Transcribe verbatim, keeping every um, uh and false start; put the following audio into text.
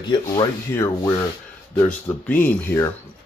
Get right here where there's the beam here.